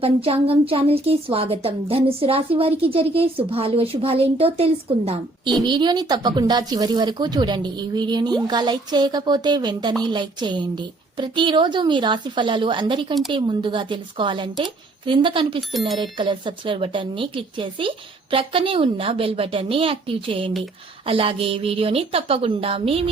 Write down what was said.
పంచాంగం ఛానల్ కి స్వాగతం. ధనుసు రాశి వారికి జరిగే శుభాలు అశుభాలేంటో తెలుసుకుందాం. ఈ వీడియోని తప్పకుండా చివరి వరకు చూడండి. ఈ వీడియోని ఇంకా లైక్ చేయకపోతే వెంటనే లైక్ చేయండి. ప్రతిరోజు మీ రాశి ఫలాలు అందరికంటే ముందుగా తెలుసుకోవాలంటే క్రింద కనిపిస్తున్న red colour subscribe button ని క్లిక్ చేసి ప్రక్కనే ఉన్న బెల్ బటన్ ని యాక్టివ్ చేయండి. అలాగే ఈ వీడియోని తప్పకుండా మీ